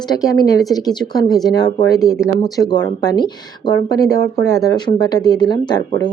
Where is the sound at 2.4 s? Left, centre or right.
Centre.